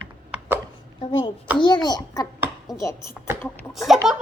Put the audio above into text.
여긴 뒤에는 약간 이게 진짜 뻑뻑. 진짜.